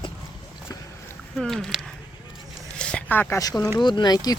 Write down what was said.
আকাশ কোনো রোদ নাই কি।